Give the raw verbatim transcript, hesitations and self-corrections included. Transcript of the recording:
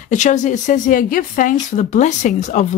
It shows, it says here, give thanks for the blessings of